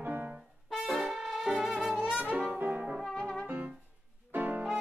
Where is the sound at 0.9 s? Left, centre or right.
Centre.